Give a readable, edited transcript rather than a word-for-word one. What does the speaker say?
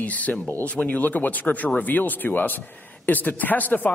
Symbols, when you look at what Scripture reveals to us, is to testify.